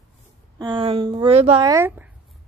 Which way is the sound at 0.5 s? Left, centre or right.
Centre.